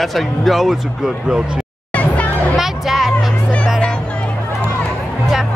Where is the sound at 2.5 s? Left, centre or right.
Centre.